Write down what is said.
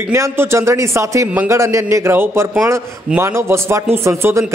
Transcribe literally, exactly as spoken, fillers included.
વિજ્ઞાન તો ચંદ્રની સાથે મંગળ અને અન્ય ગ્રહો પર પણ માનવ વસવાટનું સંશોધન.